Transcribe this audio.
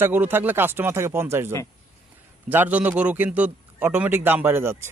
গরু থাকলে কাস্টমার থাকে 50 জন, যার জন্য গরু কিন্তু অটোমেটিক দাম বেড়ে যাচ্ছে।